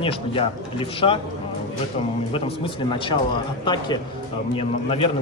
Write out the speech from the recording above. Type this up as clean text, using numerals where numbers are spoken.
Конечно, я левша. В этом смысле начало атаки мне, наверное,